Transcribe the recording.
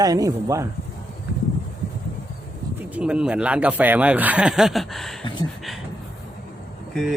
ได้นี่ผมว่า จริงๆ มันเหมือนร้านกาแฟมากกว่า คือ